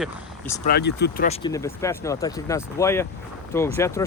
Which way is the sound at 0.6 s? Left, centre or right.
Left.